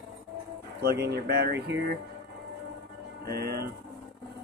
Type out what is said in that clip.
Plug in your battery here, and